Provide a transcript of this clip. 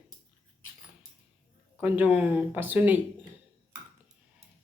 கொஞ்சம் பசு நெய்.